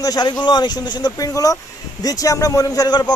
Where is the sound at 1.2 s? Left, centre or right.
Left.